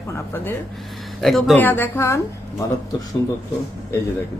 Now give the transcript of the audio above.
এখন আপনাদের। তো ভাইয়া দেখান। মারাত্মক সুন্দর তো, এই যে দেখেন।